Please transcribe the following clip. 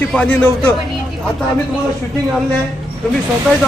पाणी नव्हतं. आता आम्ही तुम्हाला शूटिंग आणले, तुम्ही स्वतः.